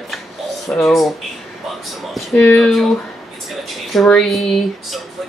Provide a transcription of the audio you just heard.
So 2, 3,